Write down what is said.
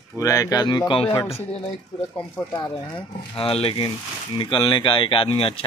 पूरा एक आदमी कंफर्ट, इसीलिए नहीं पूरा कंफर्ट आ रहे हैं। हाँ, लेकिन निकलने का एक आदमी अच्छा।